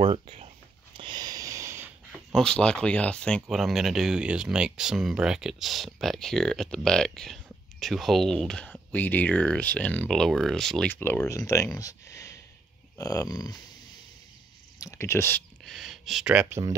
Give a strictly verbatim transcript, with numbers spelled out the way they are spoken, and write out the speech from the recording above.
Work. Most likely, I think what I'm gonna do is make some brackets back here at the back to hold weed eaters and blowers, leaf blowers and things. Um, I could just strap them